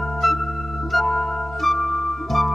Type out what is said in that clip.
(no speech)